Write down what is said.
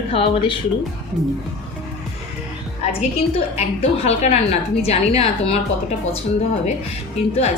খাওয়া আমাদের শুরু। আজকে কিন্তু একদম হালকা রান্না, তুমি জানি না তোমার কতটা পছন্দ হবে, কিন্তু।